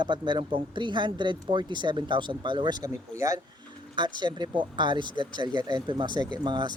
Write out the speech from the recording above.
Dapat meron pong 347,000 followers, kami po yan. At syempre po, Aris Gatchalian. Ayan po yung mga